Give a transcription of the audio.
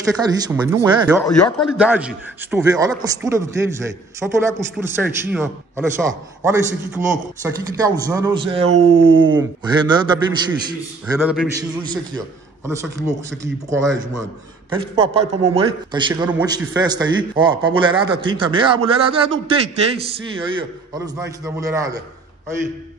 Que é caríssimo, mas não é. E olha a qualidade. Se tu vê, olha a costura do tênis, velho. Só tu olhar a costura certinho, ó. Olha só. Olha isso aqui que louco. Isso aqui que tá usando é o Renan da BMX. O Renan da BMX usa isso aqui, ó. Olha só que louco isso aqui pro colégio, mano. Pede pro papai, pra mamãe. Tá chegando um monte de festa aí. Ó, pra mulherada tem também. Ah, a mulherada não tem. Tem sim. Aí, ó. Olha os Nike da mulherada. Aí.